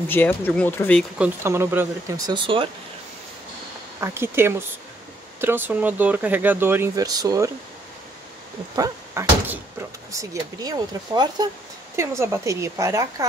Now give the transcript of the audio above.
Jetta, de algum outro veículo, quando está manobrando, ele tem um sensor. Aqui temos transformador, carregador, inversor. Opa, aqui, pronto, consegui abrir a outra porta. Temos a bateria para cá.